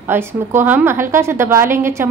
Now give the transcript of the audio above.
और इसमें को हम हल्का से दबा लेंगे।